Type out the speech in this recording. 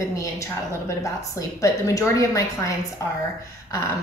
With me and chat a little bit about sleep. But the majority of my clients are